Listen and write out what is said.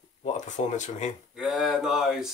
What a performance from him. Yeah, no,